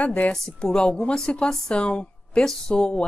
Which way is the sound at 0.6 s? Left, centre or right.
Centre.